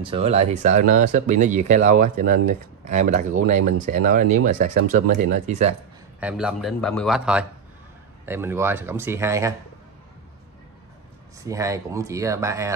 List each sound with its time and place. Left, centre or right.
0.0 s speech: centre
6.1 s speech: centre
11.3 s speech: centre